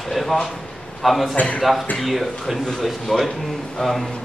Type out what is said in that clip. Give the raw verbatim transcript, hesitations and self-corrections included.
War, haben wir uns halt gedacht, wie können wir solchen Leuten ähm,